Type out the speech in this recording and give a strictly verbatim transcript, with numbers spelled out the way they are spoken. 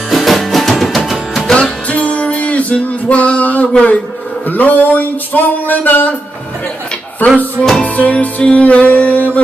Got two reasons why I wait alone each lonely night. First one says she.